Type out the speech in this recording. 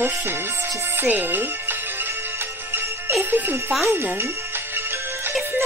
Cushions to see if we can find them. If